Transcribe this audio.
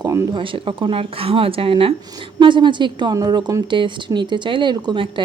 গন্ধ আসে, তখন আর খাওয়া যায় না। মাঝে মাঝে একটু অন্যরকম টেস্ট নিতে চাইলে এরকম একটা।